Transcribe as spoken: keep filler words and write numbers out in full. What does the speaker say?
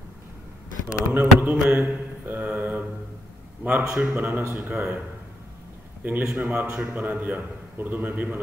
हमने उर्दू में मार्कशीट बनाना सीखा है। इंग्लिश में मार्कशीट बना दिया, उर्दू में भी बना।